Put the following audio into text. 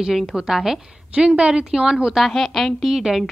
Agent होता है। Zinc पाइरिथियोन होता है एंटी।